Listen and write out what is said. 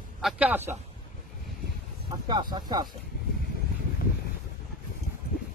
A casa! A casa, a casa!